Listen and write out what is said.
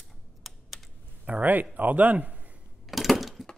All right, all done.